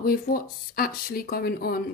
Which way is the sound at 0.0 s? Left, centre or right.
Left.